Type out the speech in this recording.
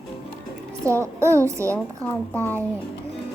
เสียงอื้อเสียงความตายเนี่ย